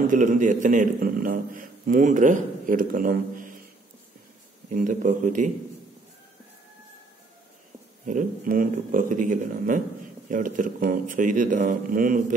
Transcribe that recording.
4லிருந்து எத்தனை எடுக்கணும்னா 3 எடுக்கணும். இந்த பகுதி ஒரு 3 பகுதிகளை நம்ம எடுத்திருக்கோம். ஸோ இதுதான் 3.